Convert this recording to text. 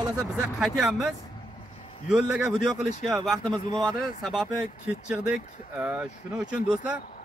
Xohlasa biza qaytyapmiz. Yo'llarga video qilishga vaqtimiz bo'lmadi, sababi kech chiqdik. Shuning uchun do'stlar.